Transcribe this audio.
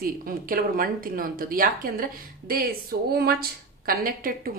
ಕೆಲವರು ಮಣ್ಣು ತಿನ್ನುವಂಥದ್ದು. ಯಾಕೆ ಅಂದರೆ they so much connected to.